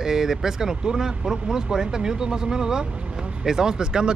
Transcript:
De pesca nocturna. Fueron como unos 40 minutos más o menos, ¿verdad? Más o menos. Estamos pescando.